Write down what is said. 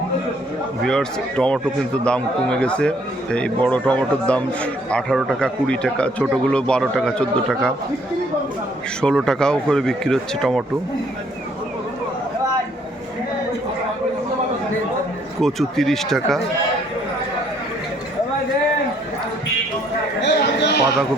Viewers, tomato কিন্তু দাম কমে গেছে। এই বড় টমেটোর দাম 18 টাকা, 20 টাকা, ছোটোগুলো 12 টাকা, 14 টাকা, 16 টাকাও করে বিক্রি হচ্ছে টমেটো। কচু 30 টাকা, পাতাকপি।